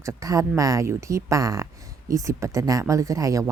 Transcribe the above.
จากท่านมาอยู่ที่ป่าอิสิปตนมฤคทาย